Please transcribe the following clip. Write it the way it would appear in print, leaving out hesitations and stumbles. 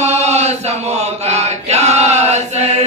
मौसमों का क्या असर।